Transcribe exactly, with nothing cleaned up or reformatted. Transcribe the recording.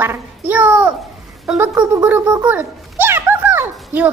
Yuk, membeku Bu Guru pukul. Ya, pukul. Yuk.